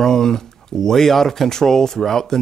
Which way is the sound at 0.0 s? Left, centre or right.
Centre.